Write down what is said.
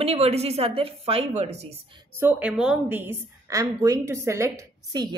Many vertices are there? 5 vertices. So among these, I am going to select, see here.